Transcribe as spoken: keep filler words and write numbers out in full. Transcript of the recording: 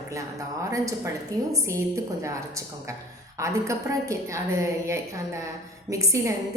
இருக்குல்ல, அந்த ஆரஞ்சு பழத்தையும் சேர்த்து கொஞ்சம் அரைச்சிக்கோங்க. அதுக்கப்புறம் கெ அது அந்த மிக்சியிலேருந்து.